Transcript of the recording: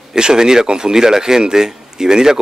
Eso es venir a confundir a la gente y venir a